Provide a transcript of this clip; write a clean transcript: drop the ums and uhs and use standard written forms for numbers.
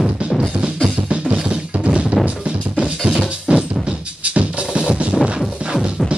(no speech)